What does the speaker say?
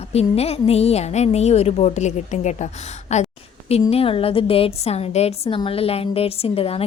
പിന്നെ നെയ്യാണ്. നെയ്യ് ഒരു ബോട്ടിൽ കിട്ടും കേട്ടോ. അത് പിന്നെ ഉള്ളത് ഡേറ്റ്സ് ആണ്. ഡേറ്റ്സ് നമ്മളുടെ ലയൺ ഡേറ്റ്സിന്റെതാണ്.